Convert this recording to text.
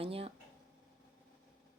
Baina.